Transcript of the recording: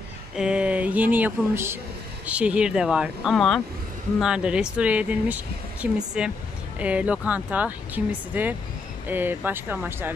Yeni yapılmış şehir de var ama bunlar da restore edilmiş. Kimisi lokanta, kimisi de başka amaçlarla.